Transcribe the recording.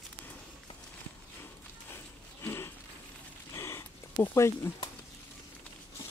ខ្ពស់ពេក។